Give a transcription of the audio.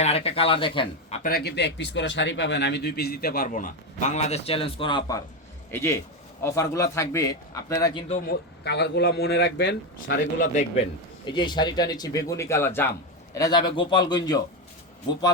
আরেকটা কালার দেখেন, আপনারা কিন্তু এক পিস করে শাড়ি পাবেন, আমি দুই পিস দিতে পারবো না। বাংলাদেশ চ্যালেঞ্জ করা অফার। এই যে অফারগুলো থাকবে, আপনারা কিন্তু কালারগুলো মনে রাখবেন, শাড়িগুলো দেখবেন। এই যে এই শাড়িটা নিচ্ছি বেগুনি কালার জাম, এটা যাবে গোপালগঞ্জ। গোপাল।